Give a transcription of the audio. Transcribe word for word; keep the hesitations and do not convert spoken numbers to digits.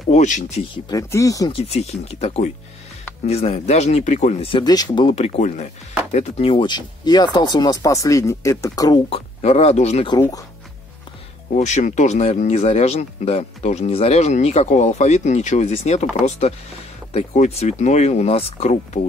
Очень тихий. Прям тихенький-тихенький такой. Не знаю, даже не прикольный. Сердечко было прикольное. Этот не очень. И остался у нас последний. Это круг. Радужный круг. В общем, тоже, наверное, не заряжен. Да, тоже не заряжен. Никакого алфавита, ничего здесь нету. Просто такой цветной у нас круг получился.